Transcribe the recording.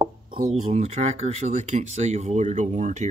holes on the tracker so they can't say you voided a warranty.